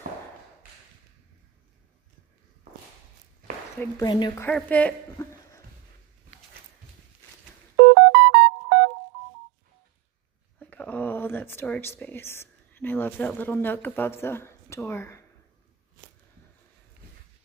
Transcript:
It's like brand new carpet. Look at all that storage space. And I love that little nook above the door.